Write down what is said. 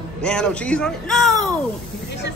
They ain't have no cheese on it? No.